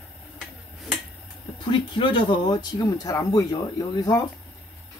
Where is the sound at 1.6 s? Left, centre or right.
Left.